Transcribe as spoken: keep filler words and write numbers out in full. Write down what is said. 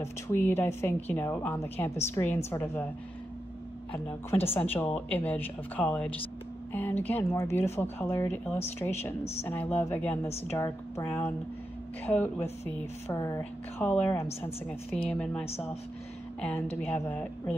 Of tweed, I think, you know, on the campus green, sort of a, I don't know, quintessential image of college. And again, more beautiful colored illustrations. And I love, again, this dark brown coat with the fur collar. I'm sensing a theme in myself. And we have a really